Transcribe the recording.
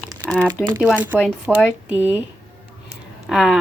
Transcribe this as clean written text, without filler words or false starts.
21.40.